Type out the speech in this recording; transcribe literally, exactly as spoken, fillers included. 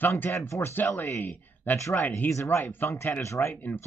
Funktad Forcelli. That's right. He's right. Funktad is right in.